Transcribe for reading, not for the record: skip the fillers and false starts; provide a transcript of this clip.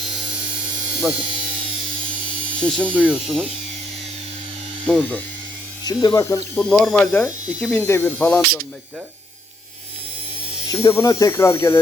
Bakın. Sesini duyuyorsunuz. Durdu. Şimdi bakın, bu normalde 2000 devir falan dönmekte. Şimdi buna tekrar gelelim.